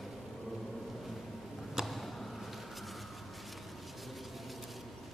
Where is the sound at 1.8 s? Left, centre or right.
Centre.